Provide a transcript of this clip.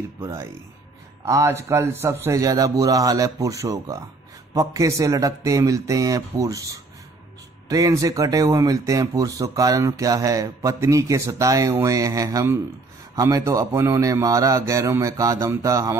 पराई। आजकल सबसे ज्यादा बुरा हाल है पुरुषों का। पक्खे से लटकते मिलते हैं पुरुष, ट्रेन से कटे हुए मिलते हैं पुरुष। तो कारण क्या है? पत्नी के सताए हुए हैं हम। हमें तो अपनों ने मारा, गैरों में कहाँ दम था।